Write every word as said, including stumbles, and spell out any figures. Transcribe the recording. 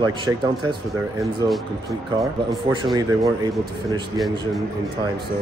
Like shakedown test for their Enzo complete car, but unfortunately they weren't able to finish the engine in time, so.